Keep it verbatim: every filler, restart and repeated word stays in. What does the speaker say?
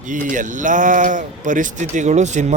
ಈ ಎಲ್ಲ ಪರಿಸ್ಥಿತಿಗಳು ಸಿನಿಮಾ.